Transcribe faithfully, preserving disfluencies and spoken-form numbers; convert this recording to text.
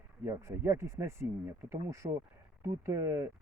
Як це, якість насіння, тому що тут е,